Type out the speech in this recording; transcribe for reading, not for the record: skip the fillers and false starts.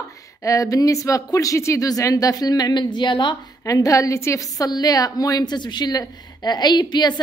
بالنسبة كلشي تيدوز عندها في المعمل ديالها، عندها اللي تيفصل ليها. المهم تتمشي اي pièce.